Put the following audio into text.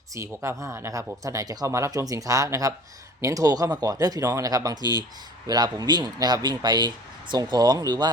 4695 นะครับผมท่านไหนจะเข้ามารับชมสินค้านะครับ เน้นโทรเข้ามาก่อนเด้อพี่น้องนะครับ บางทีเวลาผมวิ่งนะครับ วิ่งไปส่งของหรือว่า